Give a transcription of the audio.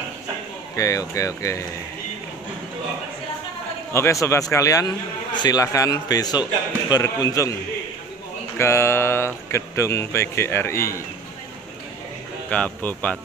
Oke. Oke, sobat sekalian, silahkan besok berkunjung ke gedung PGRI Kabupaten.